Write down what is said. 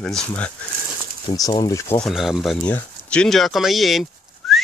Wenn sie mal den Zaun durchbrochen haben bei mir. Ginger, komm mal hier hin.